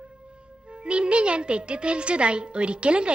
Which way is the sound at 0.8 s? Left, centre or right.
Right.